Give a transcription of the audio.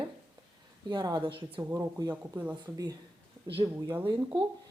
Я рада, що цього року я купила собі живу ялинку.